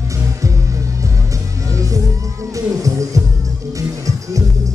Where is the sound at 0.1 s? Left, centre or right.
Right.